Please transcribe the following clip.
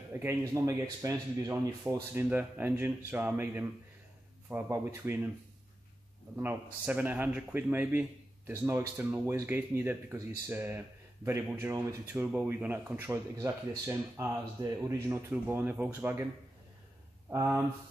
Again, it's not mega expensive because it's only 4-cylinder engine, so I make them for about between, I don't know, 700 quid maybe. There's no external wastegate needed because it's a variable geometry turbo. We're gonna control it exactly the same as the original turbo on the Volkswagen.